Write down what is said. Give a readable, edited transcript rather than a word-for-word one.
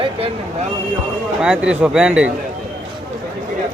3500 pending.